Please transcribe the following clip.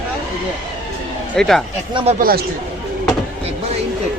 এইটা এক নম্বর প্লাস্টিক, একবারে ইনটেক।